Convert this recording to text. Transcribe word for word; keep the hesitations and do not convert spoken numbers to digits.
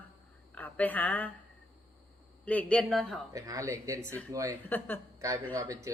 อ่าไปหาเลขเด่นเนาะเถาะ ไปหาเลขเด่นสิบหน่วย กลายเป็นว่าไปเจอ